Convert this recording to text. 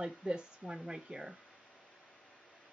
Like this one right here.